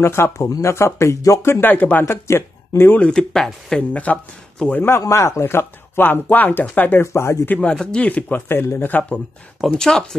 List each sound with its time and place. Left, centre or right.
0.0 s speech: left
0.4 s speech: left
3.0 s speech: centre
3.9 s speech: centre
5.0 s speech: left
7.1 s speech: left
7.4 s speech: centre
9.7 s speech: centre